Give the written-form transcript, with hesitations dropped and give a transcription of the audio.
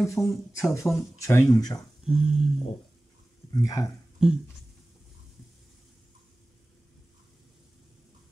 锋、侧锋全用上。你看。